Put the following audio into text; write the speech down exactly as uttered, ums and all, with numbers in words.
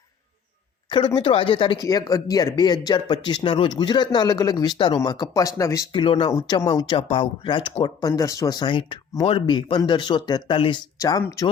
ખેડૂત મિત્રો, આજે તારીખ એક અગિયાર બે હજાર પચીસના રોજ ગુજરાતના અલગ અલગ વિસ્તારોમાં કપાસના વીસ કિલોના ઊંચામાં ઊંચા ભાવ: રાજકોટ પંદરસો સાહીઠ, મોરબી પંદરસો તેતાલીસ, જામ.